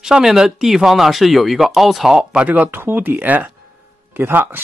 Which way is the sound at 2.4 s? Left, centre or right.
Right.